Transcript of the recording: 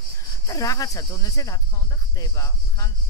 და რაღაცა დონეზე, რა თქმა უნდა, ხდება. ხან.